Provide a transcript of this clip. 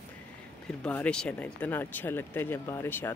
फिर बारिश है ना, इतना अच्छा लगता है जब बारिश आती।